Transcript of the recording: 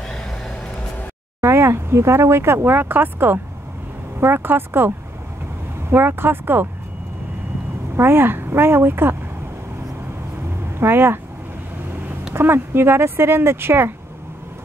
Raya, you gotta wake up. We're at Costco. We're at Costco. We're at Costco. Raya, Raya, wake up. Raya, come on. You gotta sit in the chair.